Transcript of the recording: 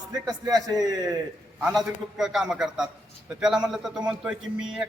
कसले कसले असे अनाधिकृत कामं करतात. तर त्याला म्हणलं तर तो म्हणतोय की मी.